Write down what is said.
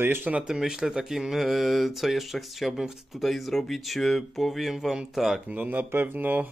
Jeszcze na tym myślę takim, co jeszcze chciałbym tutaj zrobić, powiem wam tak, no na pewno.